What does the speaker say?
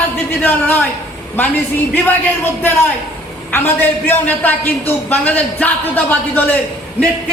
রাজনীতি দল নয়, ময়মনসিংহ বিভাগের মধ্যে নয়, আমাদের প্রিয় নেতা কিন্তু বাংলাদেশ জাতীয়তাবাদী দলের নেতৃত্ব।